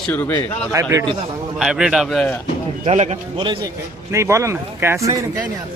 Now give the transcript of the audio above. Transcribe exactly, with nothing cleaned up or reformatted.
रुपये. Hybrid. Hybrid. झालं का? बोलायचं काही? नाही, बोला ना, काय असं.